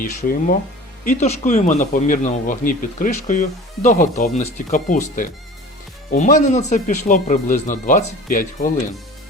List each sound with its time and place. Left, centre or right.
0.0 s speech: left